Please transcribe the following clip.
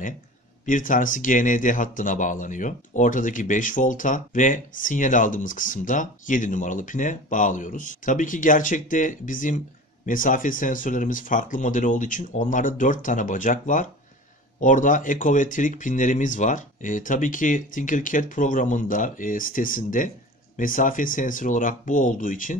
Bir tanesi GND hattına bağlanıyor. Ortadaki 5 volta ve sinyal aldığımız kısımda 7 numaralı pine bağlıyoruz. Tabii ki gerçekte bizim mesafe sensörlerimiz farklı model olduğu için onlarda 4 tane bacak var. Orada Echo ve Trig pinlerimiz var. Tabii ki Tinkercad programında sitesinde mesafe sensörü olarak bu olduğu için.